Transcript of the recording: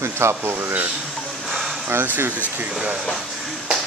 Top over there. All right, let's see what this kid got.